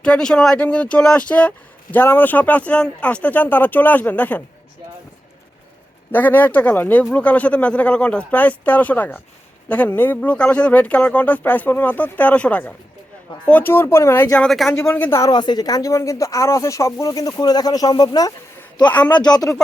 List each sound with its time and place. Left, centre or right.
0.0 s speech: centre
6.1 s speech: left
14.5 s speech: centre
15.3 s speech: left